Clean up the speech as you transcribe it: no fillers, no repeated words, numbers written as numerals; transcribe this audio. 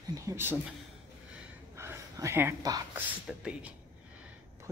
And here's a hack box that they put.